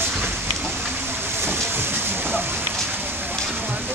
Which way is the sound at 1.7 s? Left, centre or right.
Right.